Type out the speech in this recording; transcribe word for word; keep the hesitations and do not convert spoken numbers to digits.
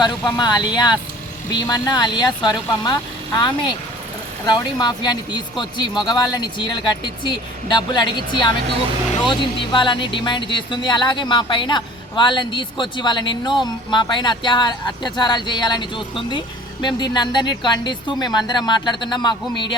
స్వరూపమ్మ alias Bhimanna alias స్వరూపమ్మ. ఆమె rowdy మాఫియాని తీసుకొచ్చి మగవాళ్ళని చీరలు కట్టించి డబ్బులు అడిగించి ఆమెకు రోజు ఇంత ఇవ్వాలని డిమాండ్ చేస్తుంది. అలాగే మా పైన వాళ్ళని తీసుకొచ్చి వాళ్ళని ఎన్నో మా పైన అత్యాహార అత్యాచారాలు చేయాలని చూస్తుంది. మేము దీన్ని అందరినీ ఖండిస్తూ మేము అందరం మాట్లాడుతున్నాం. మాకు మీడియా.